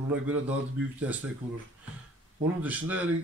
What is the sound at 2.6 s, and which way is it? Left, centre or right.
Speech, centre.